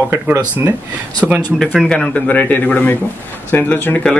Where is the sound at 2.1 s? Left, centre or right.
Left.